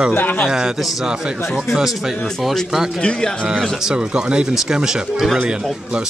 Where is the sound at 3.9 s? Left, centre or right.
Right.